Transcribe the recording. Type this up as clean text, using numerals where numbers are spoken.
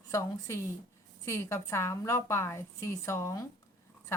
2 4 4 กับ 3 รอบบ่าย 4 2